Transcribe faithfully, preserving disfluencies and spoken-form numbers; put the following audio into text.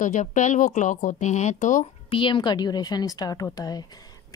तो जब twelve O clock होते हैं तो पीएम का ड्यूरेशन स्टार्ट होता है।